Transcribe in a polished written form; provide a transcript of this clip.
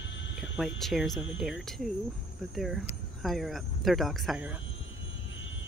Got white chairs over there too, but they're higher up. Their dock's higher up.